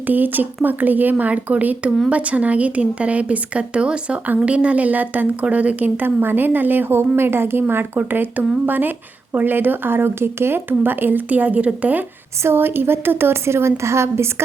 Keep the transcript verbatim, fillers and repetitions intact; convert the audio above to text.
ರೀತಿ ಚಿಕ್ಕ ಮಕ್ಕಳಿಗೆ ಮಾಡಿಕೊಡಿ, ತುಂಬ ಚೆನ್ನಾಗಿ ತಿಂತಾರೆ ಬಿಸ್ಕತ್ತು. ಸೊ ಅಂಗಡಿನಲ್ಲೆಲ್ಲ ತಂದು ಕೊಡೋದಕ್ಕಿಂತ ಮನೆಯಲ್ಲೇ ಹೋಮ್ ಮೇಡಾಗಿ ಮಾಡಿಕೊಟ್ರೆ ತುಂಬಾ ಒಳ್ಳೆಯದು, ಆರೋಗ್ಯಕ್ಕೆ ತುಂಬ ಹೆಲ್ತಿಯಾಗಿರುತ್ತೆ. ಸೊ ಇವತ್ತು ತೋರಿಸಿರುವಂತಹ ಬಿಸ್ಕತ್.